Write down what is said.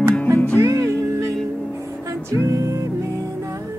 I'm dreaming, I'm dreaming of.